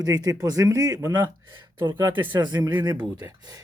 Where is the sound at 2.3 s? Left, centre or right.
Right.